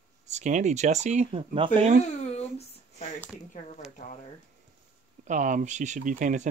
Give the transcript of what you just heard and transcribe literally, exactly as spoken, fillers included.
Scandi, Jesse, nothing? Boobs. Sorry, I was taking care of our daughter. Um, she should be paying attention.